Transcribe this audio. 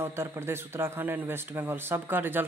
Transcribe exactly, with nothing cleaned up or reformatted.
Uttar Pradesh, Uttarakhand and West Bengal, सबका result.